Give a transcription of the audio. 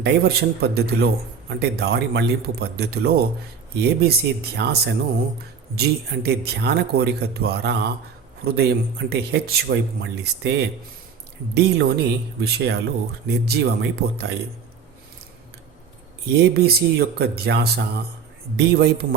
Diversion పద్ధతిలో అంటే దారి మళ్లింపు పద్ధతిలో ఏబిసి ధ్యాసను జి అంటే ధ్యాన కోరిక ద్వారా హృదయం అంటే హెచ్ వైపు మళ్ళిస్తే డిలోని విషయాలు నిర్జీవమైపోతాయి. ఏబిసి యొక్క ధ్యాస డి వైపు.